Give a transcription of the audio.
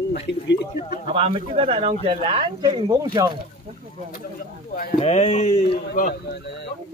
Aba meti ka ta nong jalan che ingbong shong. Hey, ba.